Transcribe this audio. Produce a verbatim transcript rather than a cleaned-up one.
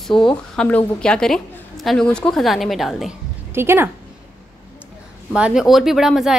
सो हम लोग वो क्या करें, हम लोग उसको ख़जाने में डाल दें, ठीक है ना। बाद में और भी बड़ा मज़ा आया।